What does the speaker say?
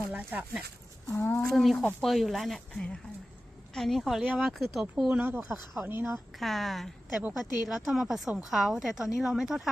มดละเจ้าเนี่ย อ๋อ คือมีของเปอร์อยู่แล้วเนี่ย ไหนนะคะ อันนี้เขาเรียกว่าคือตัวผู้เนาะตัวขาวๆนี่เนาะ ค่ะ แต่ปกติเราต้องมาผสมเขา แต่ตอนนี้เราไม่ต้องท